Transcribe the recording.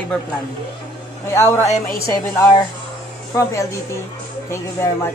Plan. May Aura MA7R from PLDT. Thank you very much.